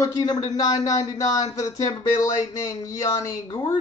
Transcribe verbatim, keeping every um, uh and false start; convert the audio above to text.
Rookie number to nine ninety-nine for the Tampa Bay Lightning, Yanni Gourde.